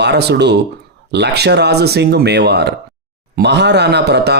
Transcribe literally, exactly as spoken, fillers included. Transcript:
Varasudu లక్ష్యరాజ్ Singh Mewar. Maharana Pratap.